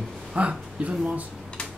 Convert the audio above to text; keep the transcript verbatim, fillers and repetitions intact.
Huh? Even more.